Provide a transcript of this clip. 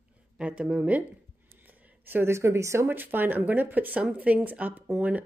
at the moment. So there's going to be so much fun. I'm going to put some things up on